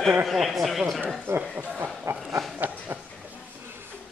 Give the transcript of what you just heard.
For the ensuing term.